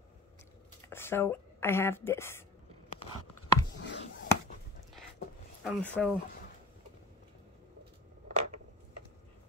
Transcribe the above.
So I have this. So.